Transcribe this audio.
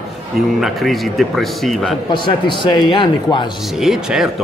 In una crisi depressiva. Sono passati 6 anni quasi. Sì, certo.